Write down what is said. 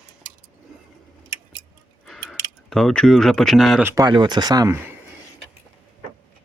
То чую, вже починає розпалюватися сам.